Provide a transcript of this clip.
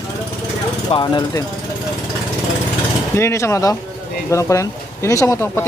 Panel din. Linisan mo na to? Ganun pa rin. Linisan mo to. Pati.